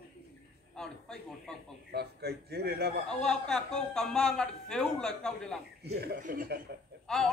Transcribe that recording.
A o le faiva o le faufau. Faafetai tele lava. Aua o tatou tama na o le feula e tau i le lagi. A o.